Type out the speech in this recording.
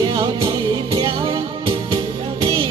条一条。